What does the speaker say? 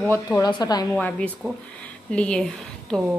बहुत थोड़ा सा टाइम हुआ है अभी इसको लिए। तो।